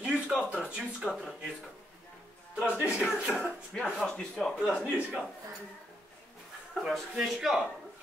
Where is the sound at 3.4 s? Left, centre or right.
Centre.